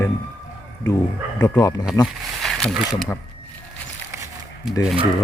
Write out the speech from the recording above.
ดูรอบๆนะครับเนาะท่านผู้ชมครับ เดินดู